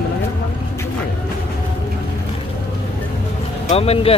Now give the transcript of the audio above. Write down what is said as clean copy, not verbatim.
Komen guys.